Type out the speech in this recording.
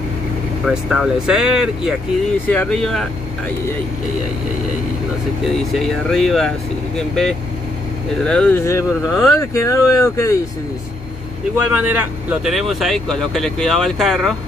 Restablecer, y aquí dice arriba, ay, ay, ay, ay, ay, ay, no sé qué dice ahí arriba, si alguien ve, me traduce por favor, que no veo qué dice. De igual manera lo tenemos ahí, colóquele cuidado al carro.